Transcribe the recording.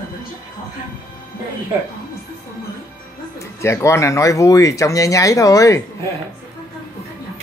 Trẻ con là nói vui trong nháy nháy thôi.